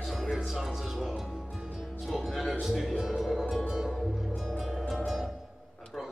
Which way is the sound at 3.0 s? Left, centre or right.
Centre.